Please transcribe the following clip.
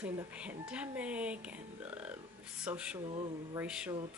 Between the pandemic and the social, racial